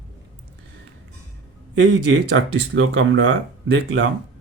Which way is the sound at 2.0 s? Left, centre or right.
Right.